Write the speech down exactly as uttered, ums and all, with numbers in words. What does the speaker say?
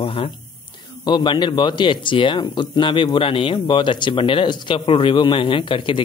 है। वो बंडल बहुत ही अच्छी है, उतना भी बुरा नहीं है, बहुत अच्छी बंडल है। उसका फुल रिव्यू मैं करके।